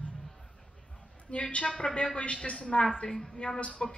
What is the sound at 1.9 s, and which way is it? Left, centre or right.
Speech, left.